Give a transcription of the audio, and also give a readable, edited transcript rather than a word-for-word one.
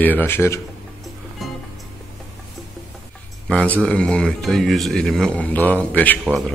Yerləşir. Mənzil ümumilikdə 120,5 kvadrat.